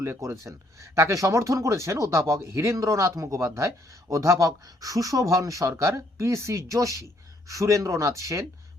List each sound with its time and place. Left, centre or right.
0.0 s speech: right